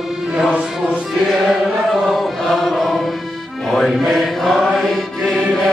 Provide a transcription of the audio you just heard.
Joskus tiellä kohtalon, voimme kaikki.